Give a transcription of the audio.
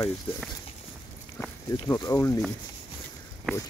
Is that? It's not only what